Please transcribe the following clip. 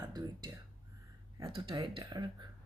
দুইটা, এতটাই ডার্ক।